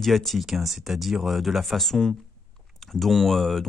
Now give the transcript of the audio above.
Médiatique, hein, c'est-à-dire de la façon dont